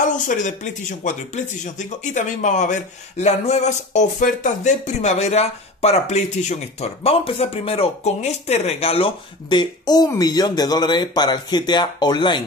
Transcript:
a los usuarios de PlayStation 4 y PlayStation 5 y también vamos a ver las nuevas ofertas de primavera para PlayStation Store. Vamos a empezar primero con este regalo de $1 millón para el GTA Online.